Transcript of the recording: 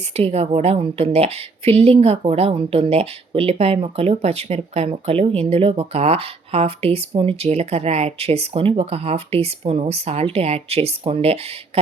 టేస్టీగా కూడా ఉంటుంది, ఫిల్లింగ్గా కూడా ఉంటుంది. ఉల్లిపాయ ముక్కలు, పచ్చిమిరపకాయ ముక్కలు, ఇందులో ఒక half tea spoon జీలకర్ర యాడ్ చేసుకొని ఒక half tea spoon salt add చేసుకోండి.